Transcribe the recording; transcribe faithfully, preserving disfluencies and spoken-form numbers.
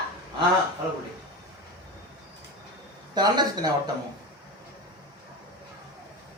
ஆ, கலப்புடி. அண்ணா சித்தனை ஒட்டமோ.